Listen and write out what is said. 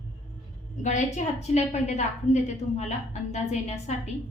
गळ्याची हातशिलाई पहिले दाखवून देते तुम्हाला अंदाज येण्यासाठी.